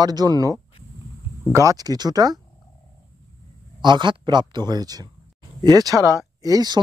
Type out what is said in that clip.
জন্য গাছ কিছুটা আঘাতপ্রাপ্ত হয়েছে। এছাড়া এই।